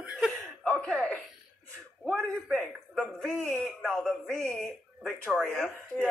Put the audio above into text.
Okay. What do you think? The V, now the V, Victoria.